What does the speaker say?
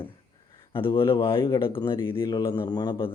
അതുപോലെ വായു കടക്കുന്ന രീതിയിലുള്ള നിർമ്മാണ.